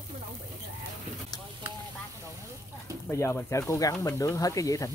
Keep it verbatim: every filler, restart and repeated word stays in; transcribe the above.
Bây giờ mình sẽ cố gắng mình nướng hết cái dĩa thịt.